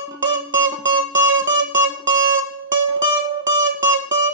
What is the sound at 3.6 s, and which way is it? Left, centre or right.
Music, right.